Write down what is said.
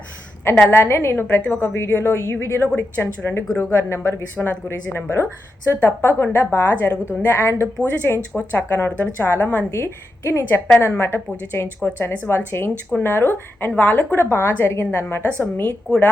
And అలానే నేను ప్రతి ఒక్క వీడియోలో, ఈ వీడియోలో కూడా ఇచ్చాను చూడండి గురువు గారి number, Vishwanath Guruji number. So తప్పకుండా బాగా జరుగుతుంది. అండ్ పూజ చేయించుకోవచ్చు అక్క అని అడుగుతాను. చాలామందికి నేను చెప్పాను అనమాట పూజ చేయించుకోవచ్చు అనేసి, వాళ్ళు చేయించుకున్నారు అండ్ వాళ్ళకు కూడా బాగా జరిగిందనమాట. సో మీకు కూడా.